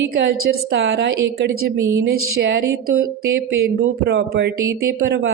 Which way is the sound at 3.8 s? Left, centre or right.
Right.